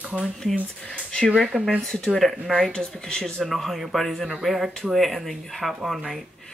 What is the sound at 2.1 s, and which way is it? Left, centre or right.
Speech, centre.